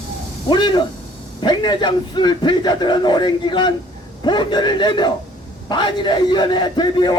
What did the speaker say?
우리는 백내장 수술 피해자들은 오랜 기간 보험료를 내며 만일의 위험에 대비해.